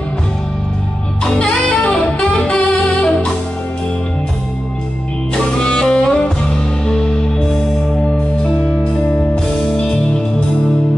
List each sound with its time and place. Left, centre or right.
1.2 s music: centre
5.6 s music: centre
9.1 s music: left